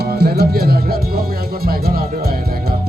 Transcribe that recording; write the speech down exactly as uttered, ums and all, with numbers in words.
ได้รับเกียรติจากท่านผู้บริหารคนใหม่ของเราด้วยนะครับ